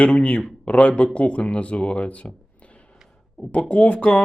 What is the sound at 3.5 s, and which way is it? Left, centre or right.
Speech, left.